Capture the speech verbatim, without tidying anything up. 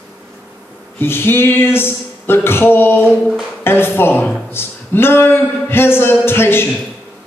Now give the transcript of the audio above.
He hears the call and follows. No hesitation.